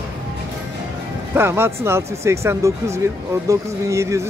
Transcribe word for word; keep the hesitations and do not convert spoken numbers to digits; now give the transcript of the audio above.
Tamam, atsın altı yüz seksen dokuz bin. O dokuz bin yedi yüzü.